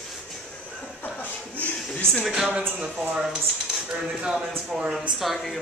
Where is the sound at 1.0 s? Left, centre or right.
Left.